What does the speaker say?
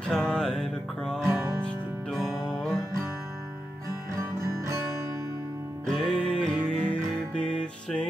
Tied across the door. Baby, sing.